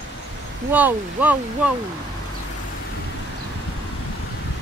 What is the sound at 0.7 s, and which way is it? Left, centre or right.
Speech, centre.